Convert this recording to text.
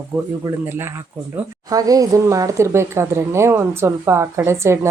ಮೊಗ್ಗು ಇವುಗಳನ್ನೆಲ್ಲ ಹಾಕ್ಕೊಂಡು ಹಾಗೆ ಇದನ್ನು ಮಾಡ್ತಿರ್ಬೇಕಾದ್ರೇ ಒಂದು ಸ್ವಲ್ಪ ಆ ಕಡೆ ಸೈಡ್.